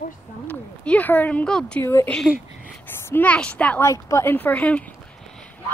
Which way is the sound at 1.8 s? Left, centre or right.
Left.